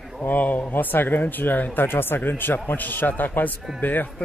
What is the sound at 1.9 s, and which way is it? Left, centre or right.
Speech, left.